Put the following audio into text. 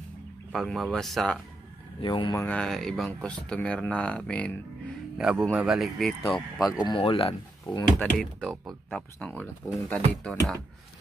Pag mabasa yung mga ibang customer namin na bumabalik dito, pag umuulan, pumunta dito, pag tapos ng ulan, pumunta dito na.